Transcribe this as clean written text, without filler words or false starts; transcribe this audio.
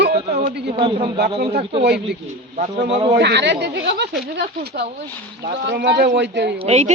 ওদিকে বাথরুম থাকতো ওই দিকে, বাথরুম হবে ওই দিকে, বাথরুম হবে ওই দিকে। এই।